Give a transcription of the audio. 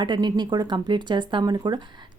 వాటన్నింటినీ కూడా కంప్లీట్ చేస్తామని కూడా.